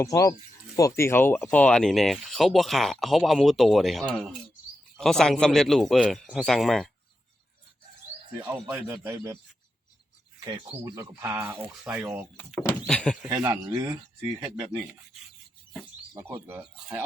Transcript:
เพราะพวกที่เขา พออันนี้แน่ เขาบ่ฆ่า เขาบ่เอาหมูโตเลยครับ เออ เขาสั่งสำเร็จรูป เออ เขาสั่งมา สิเอาไปแบบใด แบบแค่ขูดแล้วก็ผ่าออก ไส้ออก แค่นั้น หรือสิเฮ็ดแบบนี้ บางคนก็ให้